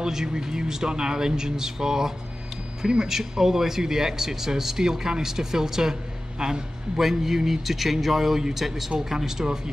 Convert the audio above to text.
We've used on our engines for pretty much all the way through the X. It's a steel canister filter, and when you need to change oil, you take this whole canister off, you